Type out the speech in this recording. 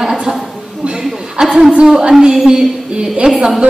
A chhan chu ani hi exam.